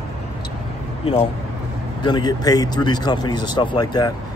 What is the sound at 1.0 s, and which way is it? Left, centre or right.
Speech, centre.